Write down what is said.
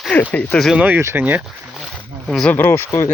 То зі мною чи ні? В заброшку.